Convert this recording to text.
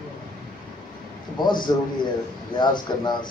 तो बहुत ज़रूरी है रियाज़ करना।